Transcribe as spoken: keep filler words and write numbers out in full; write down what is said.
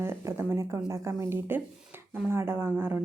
പ്രഥമനൊക്കെ ഉണ്ടാക്കാൻ വേണ്ടിയിട്ട് നമ്മൾ അട വാങ്ങാറുണ്ട്.